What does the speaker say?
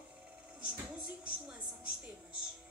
Os músicos lançam os temas.